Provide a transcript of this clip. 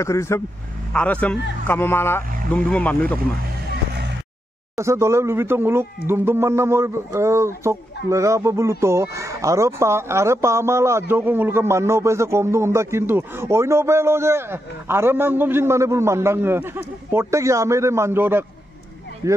Kídísém, aré sém kamomala dumdumém manní tokuma. Sé Doley lubito ngoluk dumdum mannamor sok légapé bí luto, aré pamala ajjoko ngolukké manné opé sé komdung émdak, kintu oino opé lo je aré manggom sin mane bulu mandang, protek yame dé manjodak.